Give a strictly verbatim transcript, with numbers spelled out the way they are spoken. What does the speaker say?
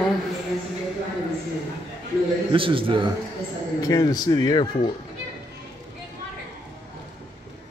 This is the Kansas City Airport.